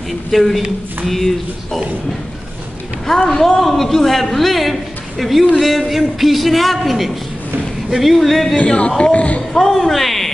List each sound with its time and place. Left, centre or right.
0.3 s a man's voice: centre
3.3 s a man's voice: centre
8.5 s speech: left
9.7 s a sound: centre